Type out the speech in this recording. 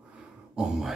Oh my.